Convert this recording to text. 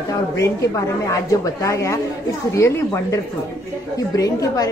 और ब्रेन के बारे में आज जो बताया गया, it's really wonderful कि ब्रेन के बारे।